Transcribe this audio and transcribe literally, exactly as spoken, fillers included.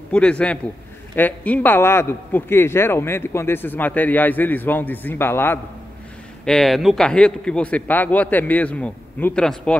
Por exemplo, é embalado, porque geralmente quando esses materiais eles vão desembalados, é, no carreto que você paga ou até mesmo no transporte.